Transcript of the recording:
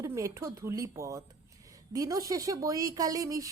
মেঠো ধুলি পথ। দিন শেষে বৈকালে।